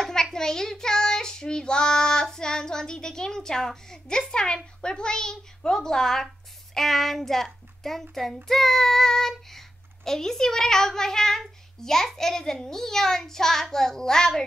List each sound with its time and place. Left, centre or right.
0.0 s child singing: centre
4.3 s a woman's voice: centre